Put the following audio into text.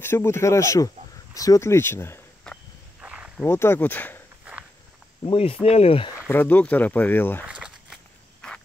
Все будет хорошо. Все отлично. Вот так вот мы и сняли про доктора Павела.